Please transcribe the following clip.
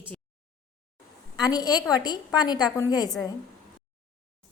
आणि एक वाटी पाणी टाकून घ्यायचं आहे.